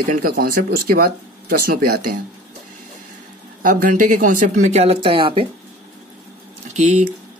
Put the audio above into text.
Second का concept, उसके बाद प्रश्नों पे आते हैं। अब घंटे के कॉन्सेप्ट में क्या लगता है यहाँ पे कि